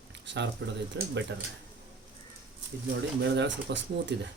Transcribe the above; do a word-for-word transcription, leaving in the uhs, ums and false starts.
Sharp ಇಡೋದಿದ್ದರೆ better. ಇದು ನೋಡಿ, ಮೇಲ್ಗಡೆ ಸ್ವಲ್ಪ ಸ್ಮೂತ್ ಇದೆ.